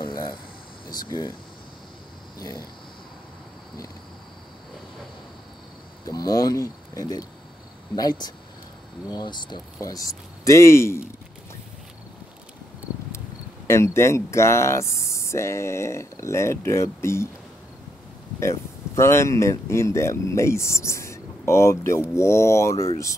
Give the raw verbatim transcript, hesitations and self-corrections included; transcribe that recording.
Life is good. Yeah. Yeah. The morning and the night was the first day. And then God said, let there be a firmament in the midst of the waters.